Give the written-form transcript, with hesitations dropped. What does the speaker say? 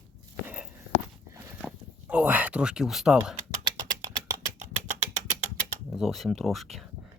Ой, трошки устал. Зовсім трошки.